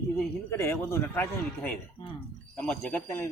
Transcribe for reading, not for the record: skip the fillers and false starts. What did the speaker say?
ಇದು ಹಿಂದ್ಗಡೆ ಒಂದು ನಟರಾಜನ ವಿಗ್ರಹ ಇದೆ. ನಮ್ಮ ಜಗತ್ತಿನಲ್ಲಿ.